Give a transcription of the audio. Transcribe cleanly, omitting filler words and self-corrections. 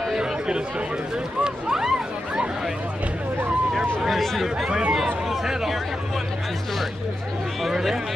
Let's get us started. True story. Oh, really?